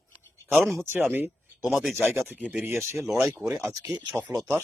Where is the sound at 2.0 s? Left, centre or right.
Right.